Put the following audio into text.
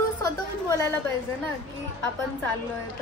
स्वतःहून बोलायला पाहिजे ना की आपण चाललोय.